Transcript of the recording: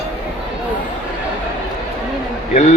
ಎಲ್ಲ.